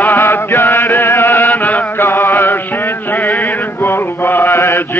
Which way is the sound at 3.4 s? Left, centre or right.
Left.